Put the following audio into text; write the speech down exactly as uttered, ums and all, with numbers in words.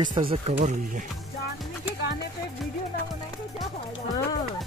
इस तरह से कवर हुई है। चांदनी के गाने पे वीडियो ना बनाए तो क्या फायदा। हाँ।